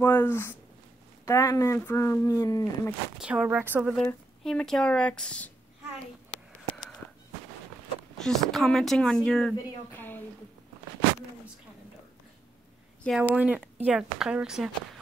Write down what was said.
Was that meant for me and Michaela Rex over there? Hey, Michaela Rex. Hi. Just commenting on your video, Kylie. The room's kind of dark. Yeah, well, I know. Yeah, Kylie Rex, yeah.